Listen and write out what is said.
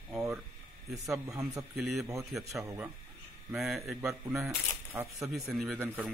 और ये सब हम सब के लिए बहुत ही अच्छा होगा। मैं एक बार पुनः आप सभी से निवेदन करूँगा।